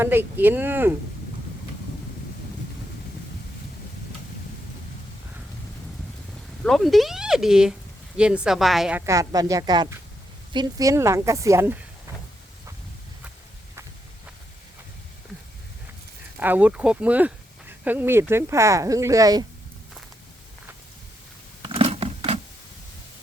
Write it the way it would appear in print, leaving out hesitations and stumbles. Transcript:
ได้กิน ลมดีดี เย็นสบายอากาศบรรยากาศ ฟินฟินหลังเกษียณ อาวุธครบมือทั้งมีดทั้งผ้าทั้งเลื่อย